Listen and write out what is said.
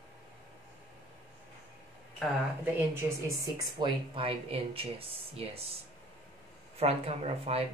The inches is 6.5 inches. Yes. Front camera 5.